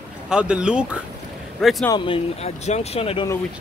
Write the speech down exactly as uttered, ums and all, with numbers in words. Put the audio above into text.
How they look. Right now I'm in a junction. I don't know which.